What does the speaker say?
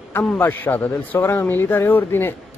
Ambasciata del Sovrano Militare Ordine.